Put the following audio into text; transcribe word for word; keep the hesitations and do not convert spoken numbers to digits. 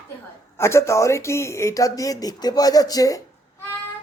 হয়। আচ্ছা, তাহলে কি এটা দিয়ে দেখতে পাওয়া যাচ্ছে? হ্যাঁ।